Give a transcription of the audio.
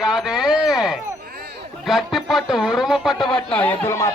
కాదే, గట్టి పట్టు ఉరుము పట్టు పట్టిన ఎద్దులు.